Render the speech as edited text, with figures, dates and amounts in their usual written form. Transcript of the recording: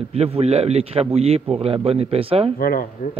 Puis là, vous l'écrabouillez pour la bonne épaisseur. Voilà.